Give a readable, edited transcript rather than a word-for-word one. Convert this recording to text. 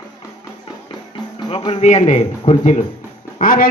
ఒకరు తీయండి కుర్చీలు.